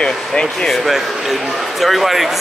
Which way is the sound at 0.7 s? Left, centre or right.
Centre.